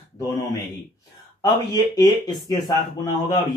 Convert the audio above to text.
दोनों में ही। अब ये a इसके साथ गुना होगा और।